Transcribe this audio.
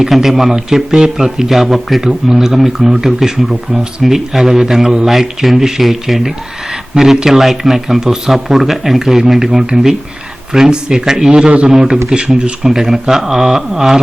ఎందుకంటే మనం చెప్పే ప్రతి జాబ్ అప్డేట్ ముందుగా మీకు నోటిఫికేషన్ రూపంలో వస్తుంది. అదేవిధంగా లైక్ చేయండి, షేర్ చేయండి. మీరు ఇచ్చే లైక్ నాకు ఎంతో సపోర్ట్గా, ఎంకరేజ్మెంట్గా ఉంటుంది. ఫ్రెండ్స్, ఇక ఈరోజు నోటిఫికేషన్ చూసుకుంటే కనుక.